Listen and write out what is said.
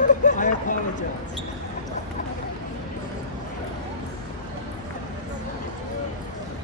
I apologize.